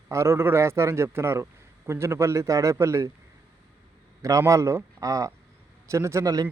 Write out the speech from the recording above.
ఆ రోడ్డు కూడా వేస్తారని చెప్తున్నారు. కుంచనపల్లి, తాడేపల్లి గ్రామాల్లో ఆ చిన్న చిన్న లింక్.